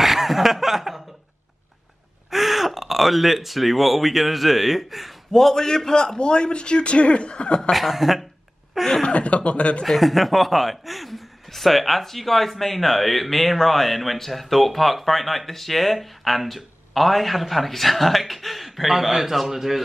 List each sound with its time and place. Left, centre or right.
0.0 s chuckle: centre
2.3 s speech: centre
5.3 s a man's voice: centre; by 7.7 s left
7.7 s speech: centre
9.0 s speech: left
9.8 s speech: centre